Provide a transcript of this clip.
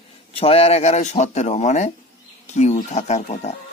6 আর 11 17, মানে কিউ থাকার কথা।